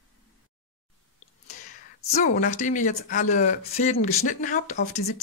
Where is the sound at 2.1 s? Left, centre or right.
Centre.